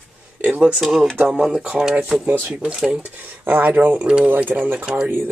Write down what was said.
It looks a little dumb on the car, I think most people think. I don't really like it on the car either.